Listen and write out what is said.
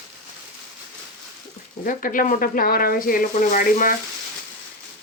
જો કેટલા મોટા ફ્લાવર આવે છે એ લોકોની વાડીમાં.